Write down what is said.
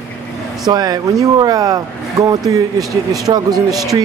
So when you were going through your struggles in the street,